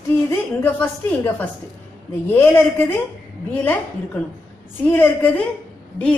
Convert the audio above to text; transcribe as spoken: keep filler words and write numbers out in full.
இது இங்க ஃபர்ஸ்ட், இங்க ஃபர்ஸ்ட். இந்த ஏல இருக்குது பில இருக்கணும், சில இருக்குது டி.